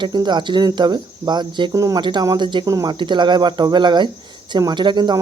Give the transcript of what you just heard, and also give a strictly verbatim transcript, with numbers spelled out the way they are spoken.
কিন্তু আঁচড়ে নিতে হবে, বা যে কোনো মাটিটা আমাদের যে কোনো মাটিতে লাগাই বা টবে লাগাই, সেই মাটিটা কিন্তু।